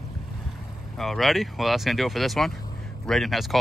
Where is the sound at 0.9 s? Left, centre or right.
Centre.